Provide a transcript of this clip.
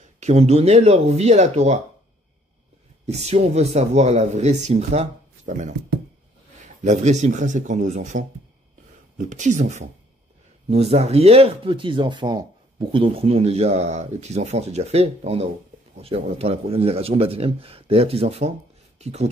Qui ont donné leur vie à la Torah. Et si on veut savoir la vraie simcha, c'est pas maintenant. La vraie simcha, c'est quand nos enfants, nos petits-enfants, nos arrière-petits-enfants, beaucoup d'entre nous ont déjà, les petits-enfants, c'est déjà fait, on attend la prochaine génération, baptême, derrière petits-enfants, qui continuent.